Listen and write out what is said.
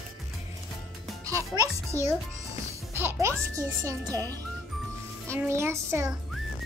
Pet Rescue Center. And we also